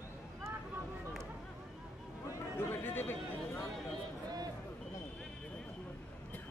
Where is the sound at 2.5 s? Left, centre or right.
Left.